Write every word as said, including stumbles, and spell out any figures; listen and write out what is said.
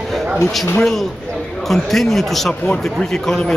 Which will continue to support the Greek economy.